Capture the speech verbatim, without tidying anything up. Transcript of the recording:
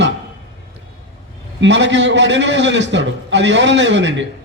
మనకి వాడు ఎన్ని రోజులు ఇస్తాడు, అది ఎవరన్నా ఇవ్వనండి.